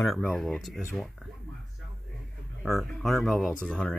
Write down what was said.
100 millivolts is one, or 100 millivolts is 100.